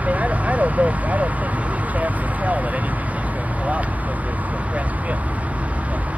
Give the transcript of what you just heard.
I mean, I don't know. I don't think there's any chance in hell that anything's going to pull out because they're French.